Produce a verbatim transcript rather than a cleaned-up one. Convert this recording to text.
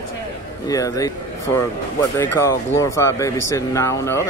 Yeah, they for what they call glorified babysitting. I don't know.